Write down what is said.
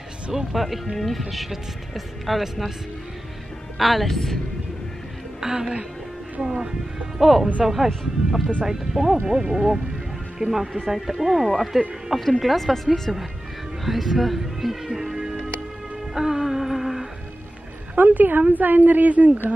So war ich noch nie verschwitzt. Ist alles nass. Alles. Aber, boah. Oh, und sau heiß. Auf der Seite. Oh, oh, oh, oh. Geh mal auf die Seite. Oh, auf dem Glas war es nicht so heiß war wie hier. Ah. Und die haben so einen riesen